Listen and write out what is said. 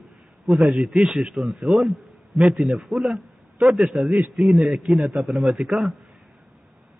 που θα ζητήσεις τον Θεό με την ευχούλα, τότε θα δεις τι είναι εκείνα τα πνευματικά.